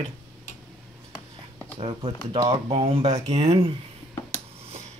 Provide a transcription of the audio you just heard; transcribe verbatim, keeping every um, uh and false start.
So put the dog bone back in.